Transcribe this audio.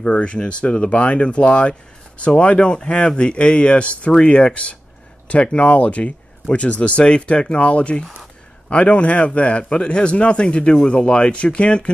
Version instead of the bind and fly. So I don't have the AS3X technology, which is the safe technology. I don't have that, but it has nothing to do with the lights. You can't